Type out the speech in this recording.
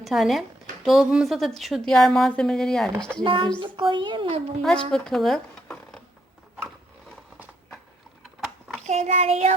Bir tane. Dolabımıza da şu diğer malzemeleri yerleştirebiliriz. Ben de koyayım mı bunu? Aç bakalım. Bir şeyler yok.